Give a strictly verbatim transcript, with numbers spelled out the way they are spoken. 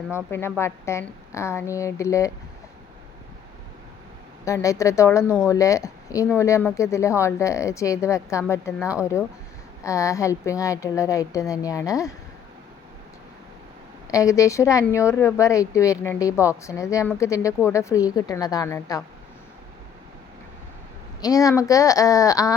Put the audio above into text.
പിന്നെ button, needle കണ്ട ഇത്രത്തോളം നൂല്. ഈ നൂല് നമുക്കിതിൽ ഹോൾഡ് ചെയ്ത് വെക്കാൻ പറ്റുന്ന ഒരു ഹെൽപ്പിംഗ് ആയിട്ടുള്ള ഒരു ഐറ്റം തന്നെയാണ്. ഏകദേശം ഒരു അഞ്ഞൂറ് രൂപ റേറ്റ് വരുന്നുണ്ട് ഈ ബോക്സിന്. ഇത് നമുക്കിതിന്റെ കൂടെ ഫ്രീ കിട്ടുന്നതാണ് കേട്ടോ. ഇനി നമുക്ക് ആ.